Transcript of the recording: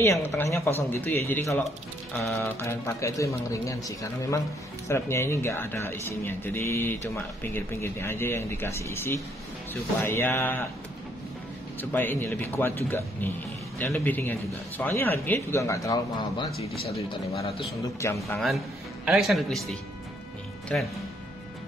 Yang tengahnya kosong gitu ya, jadi kalau kalian pakai itu emang ringan sih, karena memang strapnya ini nggak ada isinya, jadi cuma pinggir-pinggirnya aja yang dikasih isi supaya ini lebih kuat juga nih dan lebih ringan juga. Soalnya harganya juga nggak terlalu mahal banget sih, di 1.500.000 untuk jam tangan Alexandre Christie. Nih, keren.